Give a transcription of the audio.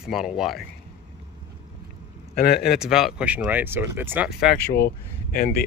the Model Y? And it's a valid question, right? So it's not factual, and the